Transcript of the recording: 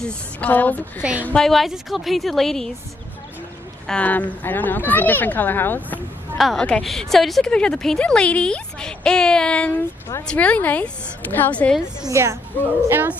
Is called? Why is this called Painted Ladies? I don't know, because it's a different color house. Oh, okay. So I just took a picture of the Painted Ladies, and it's really nice houses. Yeah. And also.